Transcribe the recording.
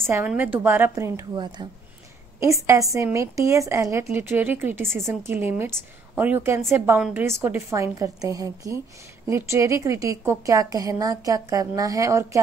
में दोबारा प्रिंट हुआ था। इस एसे में T.S. Eliot literary criticism की लिमिट्स और you can say boundaries को डिफाइन करते हैं कि लिटरेरी क्रिटिक को क्या कहना, क्या करना है और क्या।